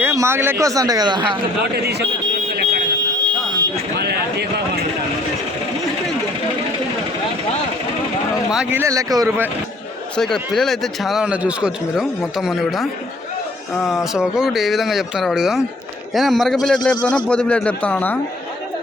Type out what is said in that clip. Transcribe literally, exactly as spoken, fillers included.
ఏం మాకు లెక్క వస్తుంట కదా. ఫోటో తీసి లెక్క అడగల. మళ్ళీ. మాకు ఇలే లెక్క ఒక రూపాయి. సో ఇక్కడ పిల్లలు అయితే చాలా ఉన్నాయి, చూసుకోవచ్చు మీరు మొత్తం అన్ని కూడా. ఆ, సో ఒక్కొక్కటి ఏ విధంగా చెప్తారో అడుగుదాం. ఏనా మరక పిల్ల ఎట్లా చెప్తానా, పోతి పిల్ల ఎట్లా చెప్తానా?